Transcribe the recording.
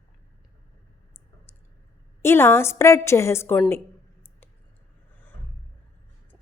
ఇలా స్ప్రెడ్ చేసేసుకోండి.